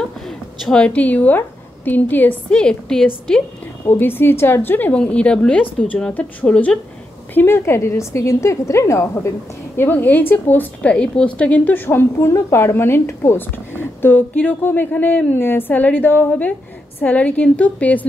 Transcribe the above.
6টি ইউআর, 3টি এসসি, 1টি এসটি, ওবিসি 4 জন এবং ইডাব্লিউএস 2 জন, অর্থাৎ 16 জন ফিমেল ক্যান্ডিডেটসকে কিন্তু এক্ষেত্রে নেওয়া হবে। এবং এই যে পোস্টটা, এই পোস্টটা কিন্তু সম্পূর্ণ পার্মানেন্ট পোস্ট। তো কীরকম এখানে স্যালারি দেওয়া হবে? স্যালারি কিন্তু পে